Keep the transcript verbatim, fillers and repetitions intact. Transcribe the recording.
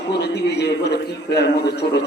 করে দিবে যে এবারে পিঁপড়ার মতো ছোট।